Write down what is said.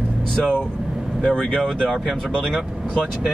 So there we go, the RPMs are building up. Clutch in.